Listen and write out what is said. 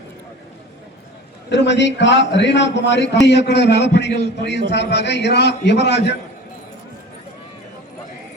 திருமதி கா ரீனா குமாரி, இயக்குனர் நலப்பணிகள் துறையின் சார்பாக இரா யுவராஜன்.